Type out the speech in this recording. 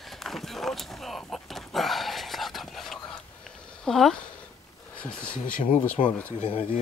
He's locked up now, fucker. What? Just to see if she move a small bit to give you an idea.